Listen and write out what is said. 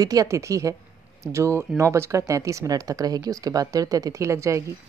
द्वितीया तिथि है जो 9:33 तक रहेगी, उसके बाद तृतीया तिथि लग जाएगी।